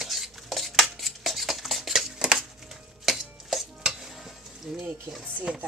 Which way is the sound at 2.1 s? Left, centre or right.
Centre.